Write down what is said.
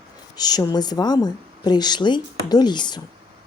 Що ми з вами прийшли до лісу.